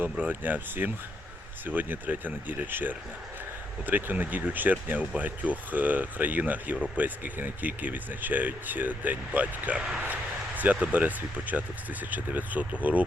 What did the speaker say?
Доброго дня всім. Сьогодні третя неділя червня. У третю неділю червня у багатьох країнах європейських і не тільки відзначають День батька. Свято бере свій початок з 1900 року.